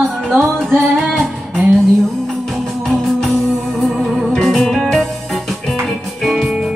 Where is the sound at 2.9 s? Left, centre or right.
Centre.